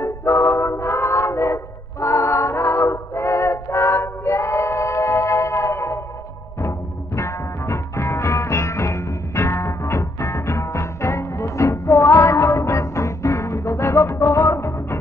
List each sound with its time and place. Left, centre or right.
0.0 s music: left
7.2 s music: left